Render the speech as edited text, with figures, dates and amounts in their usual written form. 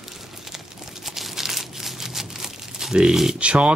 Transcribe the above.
The charger.